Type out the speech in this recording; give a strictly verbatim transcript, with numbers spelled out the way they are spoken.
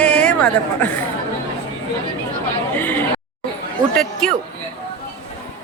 ಏ ಮಾದಪ್ಪ, ಊಟದ ಕ್ಯೂ.